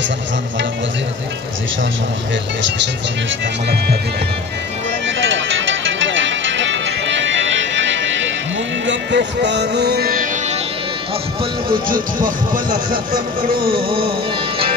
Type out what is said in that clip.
حسن خان ملنګ وزیر، ذیشان ماما خیل، اسپیشل فرمایش د ملک عادل خان۔ مونږ پښتانو خپل وجود په خپله ختم کړو۔